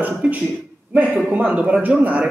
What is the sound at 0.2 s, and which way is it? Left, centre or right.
A man's voice, centre.